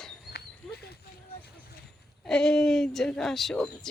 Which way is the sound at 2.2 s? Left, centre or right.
Centre.